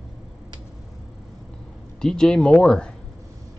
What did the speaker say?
DJ Moore.